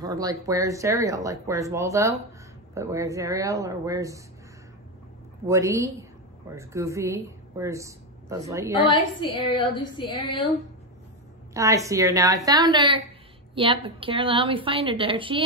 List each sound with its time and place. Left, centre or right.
0.0 s a woman's voice: centre
5.5 s a woman's voice: centre
8.8 s a woman's voice: centre
11.5 s a woman's voice: centre